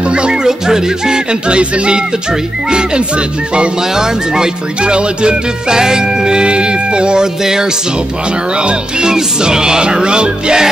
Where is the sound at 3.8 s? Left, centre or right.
Centre.